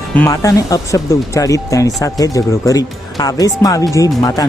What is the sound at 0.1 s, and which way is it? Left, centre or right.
Speech, centre.